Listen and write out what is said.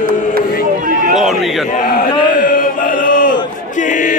Go on, Regan.